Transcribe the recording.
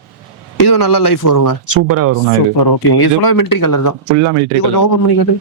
இதுவும் நல்லா லைஃப் வருங்க. சூப்பரா வரும் இது. சூப்பர், ஓகேங்க. இது ஃபுல்லாக மிலிட்ரி கலர் தான். ஃபுல்லா மிலிட்டரி. கொஞ்சம் ஓப்பன் பண்ணி காட்டுங்க.